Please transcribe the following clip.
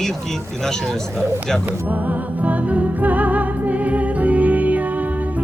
І наші міста. Дякую.